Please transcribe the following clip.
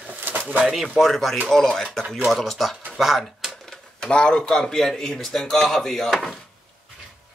Tulee niin porvari olo, että kun juo tuollaista vähän laadukkaampien ihmisten kahvia.